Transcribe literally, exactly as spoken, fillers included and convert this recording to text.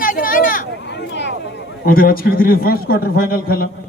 আমাদের আজকের দিনের first quarter final খেলা।